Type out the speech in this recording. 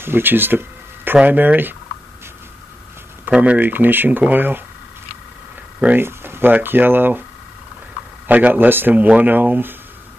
Which is the primary ignition coil, right? Black, yellow. I got less than 1 ohm.